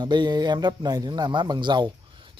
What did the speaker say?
BMW này thì nó là mát bằng dầu.